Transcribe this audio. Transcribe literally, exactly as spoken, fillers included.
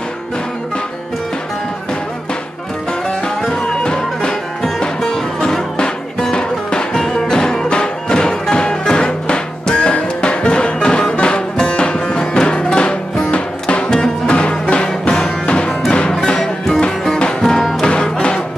(no speech)